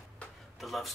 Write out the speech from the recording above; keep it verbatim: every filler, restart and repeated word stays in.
The love